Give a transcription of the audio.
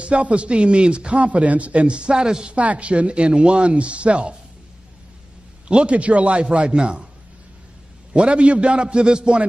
Self-esteem means confidence and satisfaction in oneself. Look at your life right now. Whatever you've done up to this point in